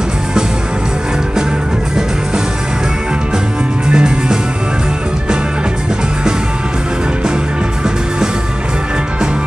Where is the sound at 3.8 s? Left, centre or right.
Right.